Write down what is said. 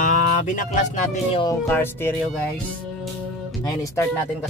Binaklas natin yung car stereo guys. Ngayon start natin.